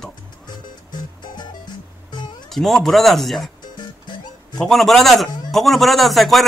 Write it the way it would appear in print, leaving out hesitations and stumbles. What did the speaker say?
と。鬼門はブラザーズじゃ。ここのブラザーズ、ここのブラザーズさえ超えら